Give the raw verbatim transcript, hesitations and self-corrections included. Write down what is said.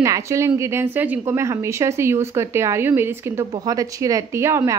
Natural ingredients है जिनको मैं हमेशा से यूज़ करते आ रही हूँ। मेरी स्किन तो बहुत अच्छी रहती है और मैं।